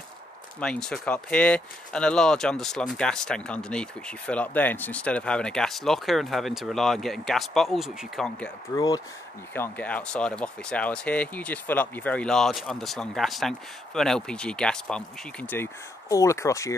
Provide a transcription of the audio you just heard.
Mains hook up here, and a large underslung gas tank underneath which you fill up then. So instead of having a gas locker and having to rely on getting gas bottles, which you can't get abroad and you can't get outside of office hours here, you just fill up your very large underslung gas tank for an LPG gas pump, which you can do all across Europe.